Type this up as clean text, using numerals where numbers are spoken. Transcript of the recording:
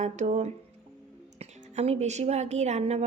তো আমি বেশিরভাগই রান্না।